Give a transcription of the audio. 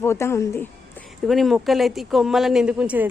పోతా ఉంది. ఇదిగో నీ మొక్కలు అయితే ఈ కొమ్మలను ఎందుకు ఉంచేది?